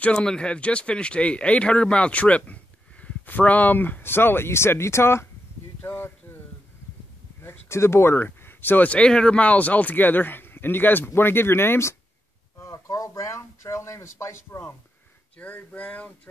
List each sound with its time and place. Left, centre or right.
0.0 s speech: left
5.8 s a sound: left
7.4 s speech: left
8.8 s speech: left
12.6 s speech: left
15.3 s speech: left